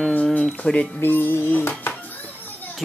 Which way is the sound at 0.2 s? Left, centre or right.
Left.